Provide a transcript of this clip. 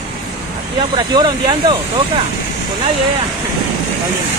Aquí va por aquí borondeando, toca. Con nadie, vea. Está bien.